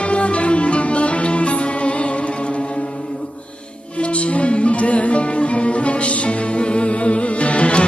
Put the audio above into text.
Larında tuzu, içimde aşkı.